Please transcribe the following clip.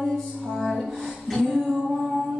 This heart, you won't.